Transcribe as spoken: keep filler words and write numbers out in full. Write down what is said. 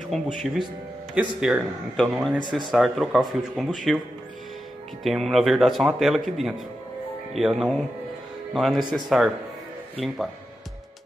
De combustível externo, então não é necessário trocar o filtro de combustível, que tem na verdade só uma tela aqui dentro, e ela não, não é necessário limpar.